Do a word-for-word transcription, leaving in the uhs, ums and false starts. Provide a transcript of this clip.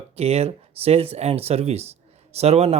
Care Sales and Service. सर्व.